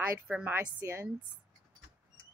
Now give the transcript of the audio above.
For my sins.